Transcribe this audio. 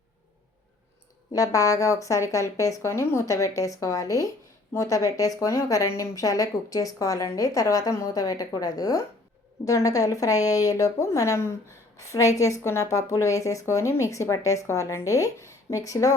ఇలా బాగా ఒకసారి కలిపేసుకొని మూత పెట్టేసుకోవాలి. మూత పెట్టేసుకొని ఒక 2 నిమిషాలే కుక్ చేసుకోవాలండి. తర్వాత మూత పెట్టకూడదు. దొండకాయలు ఫ్రై అయ్యేలోపు మనం ఫ్రై చేసుకున్న పప్పులు వేసేసుకొని మిక్సీ పట్టేసుకోవాలండి. మిక్సీలో.